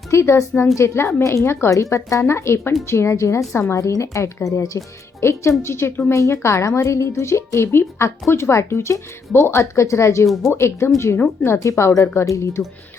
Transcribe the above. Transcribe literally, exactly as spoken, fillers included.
થી દસ નંગ જેટલા મેં અહીંયા કઢી પત્તાના, એ પણ ઝીણા ઝીણા સમારીને એડ કર્યા છે. એક ચમચી જેટલું મેં અહીંયા કાળા મરી લીધું છે, એ બી આખું જ વાટ્યું છે, બહુ અધકચરા જેવું, બહુ એકદમ ઝીણું નથી પાવડર કરી લીધું.